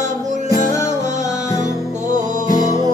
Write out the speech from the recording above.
Bulawan ko.